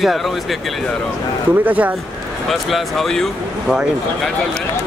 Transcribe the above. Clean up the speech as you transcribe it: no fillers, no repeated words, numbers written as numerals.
जा रहा हूँ, इसलिए अकेले जा रहा हूँ. तुम्ही कसे आहात? First class, how you? Fine. काय चाललंय?